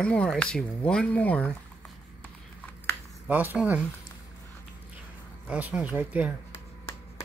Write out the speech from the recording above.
One more. I see one more. Last one. Last one's right there.